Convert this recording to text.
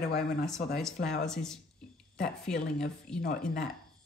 Away when I saw those flowers is that feeling of you're not in that